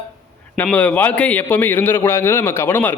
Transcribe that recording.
நம்ம வாழ்க்கை எப்போவுமே இருந்துடக்கூடாதுங்கிறது நம்ம கவனமாக.